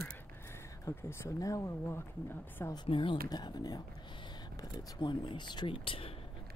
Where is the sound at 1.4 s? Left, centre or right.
Left.